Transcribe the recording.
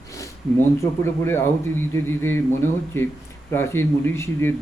মন্ত্র পড়ে পড়ে আহুতি দিতে দিতে মনে হচ্ছে প্রাচীন মনীষীদের।